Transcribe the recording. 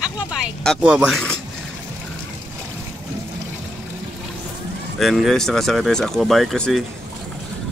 Aquabike. Aquabike. Ayan guys, nakasakay tayo sa Aquabike kasi.